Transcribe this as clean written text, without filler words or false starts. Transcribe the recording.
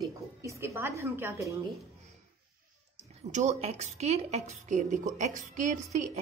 देखो इसके बाद हम क्या करेंगे, जो x square x square, देखो एक्स स्क्वेयर से।